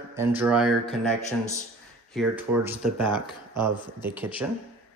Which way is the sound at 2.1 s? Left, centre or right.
Centre.